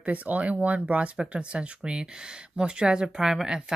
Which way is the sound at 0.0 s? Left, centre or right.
Right.